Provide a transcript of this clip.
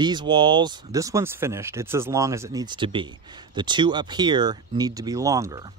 These walls, this one's finished. It's as long as it needs to be. The two up here need to be longer.